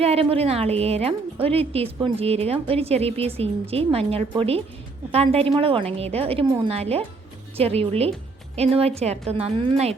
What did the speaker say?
അരമുറി നാളികേരം, ഒരു ടീസ്പൂൺ ജീരകം, ഒരു ചെറിയ പീസ് ഇഞ്ചി, മഞ്ഞൾപ്പൊടി, കാന്താരിമുളക് ഉണങ്ങിയത്, ഒരു 3-4 ചെറിയുള്ളി എന്നിവ ചേർത്ത് നന്നായിട്ട്.